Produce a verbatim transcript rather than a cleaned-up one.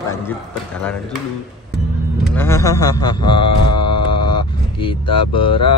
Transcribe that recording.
Lanjut perjalanan dulu. Nah, kita berada.